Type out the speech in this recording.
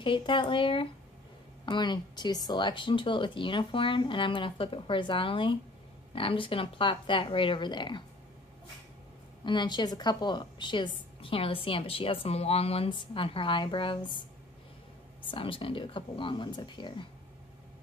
That layer. I'm going to selection tool it with uniform, and I'm going to flip it horizontally, and I'm just going to plop that right over there. And then she has a couple, she has, can't really see them, but she has some long ones on her eyebrows. So I'm just going to do a couple long ones up here.